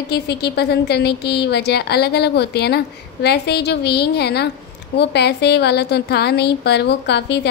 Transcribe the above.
किसी की पसंद करने की वजह अलग अलग होती है ना, वैसे ही जो वीइंग है ना वो पैसे वाला तो था नहीं, पर वो काफ़ी।